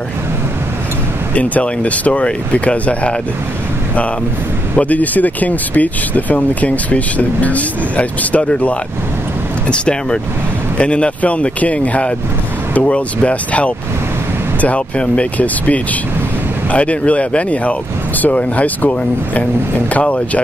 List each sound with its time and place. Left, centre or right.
1.3 s speech: left
4.7 s speech: left